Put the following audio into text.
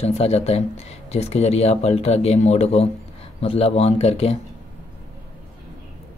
आ जाता है, जिसके ज़रिए आप ultra game mode को मतलब ऑन करके।